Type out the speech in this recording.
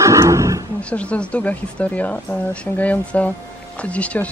Myślę, że to jest długa historia, sięgająca 38